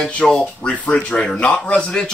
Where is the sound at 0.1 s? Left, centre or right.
Centre.